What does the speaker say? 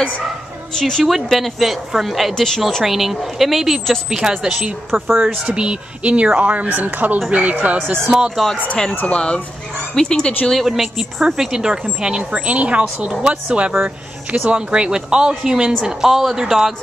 She would benefit from additional training. It may be just because that she prefers to be in your arms and cuddled really close, as small dogs tend to love. We think that Juliet would make the perfect indoor companion for any household whatsoever. She gets along great with all humans and all other dogs.